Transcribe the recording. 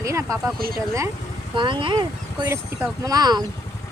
நான் பாப்பா கூட்டிகிட்டு வந்தேன். வாங்க கோயிலை சுற்றி பார்ப்போமா.